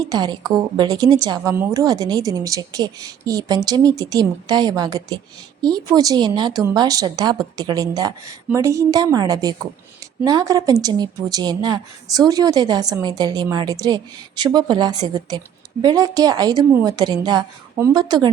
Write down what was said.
ತಾರೀಕು ಬೆಳಗಿನ ಜಾವ 3:15 ಈ ಪಂಚಮಿ ತಿಥಿ ಮುಕ್ತಾಯವಾಗುತ್ತೆ. ಈ ಪೂಜೆಯನ್ನು ತುಂಬ ಶ್ರದ್ಧಾಭಕ್ತಿಗಳಿಂದ ಮಡಿಯಿಂದ ಮಾಡಬೇಕು. ನಾಗರ ಪಂಚಮಿ ಪೂಜೆಯನ್ನು ಸೂರ್ಯೋದಯದ ಸಮಯದಲ್ಲಿ ಮಾಡಿದರೆ ಶುಭ ಫಲ ಸಿಗುತ್ತೆ. ಬೆಳಗ್ಗೆ 5:30ರಿಂದ 9.